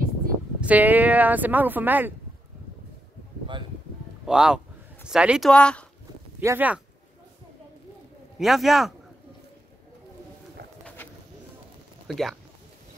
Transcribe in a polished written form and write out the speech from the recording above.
C'est mâle ou femelle? Mâle. Wow. Salut toi. Viens, viens. Viens, viens. Regarde.